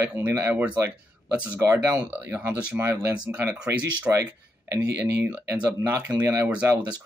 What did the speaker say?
When Leon Edwards like lets his guard down, you know, Khamzat Chimaev lands some kind of crazy strike, and he ends up knocking Leon Edwards out with this.